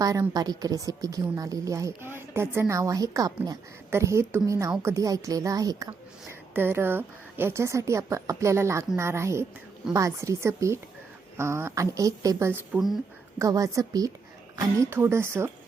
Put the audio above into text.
पारंपरिक रेसिपी घेऊन आलेली आहे. त्याचं नाव आहे कापण्या. तर हे तुम्ही नाव कधी ऐकलेलं आहे का? तर याच्यासाठी आपल्याला लागणार आहे बाजरीचं पीठ आणि 1 टेबलस्पून गव्हाचं पीठ आणि थोडंसं.